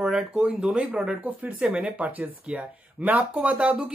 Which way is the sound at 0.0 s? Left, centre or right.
Centre.